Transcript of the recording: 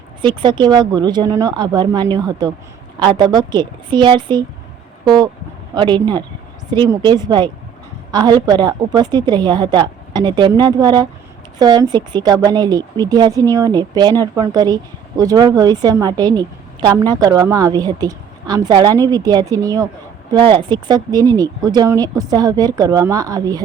શિક્ષક એવા ગુરુજનોનો આભાર માન્યો હતો. આ તબક્કે સીઆરસી કોઓર્ડિનેટર શ્રી મુકેશભાઈ આહલપરા ઉપસ્થિત રહ્યા હતા અને તેમના દ્વારા સ્વયં શિક્ષિકા બનેલી વિદ્યાર્થિનીઓને પેન અર્પણ કરી ઉજ્જવળ ભવિષ્ય માટેની કામના કરવામાં આવી હતી. આમ શાળાની વિદ્યાર્થિનીઓ દ્વારા શિક્ષક દિનની ઉજવણી ઉત્સાહભેર કરવામાં આવી હતી.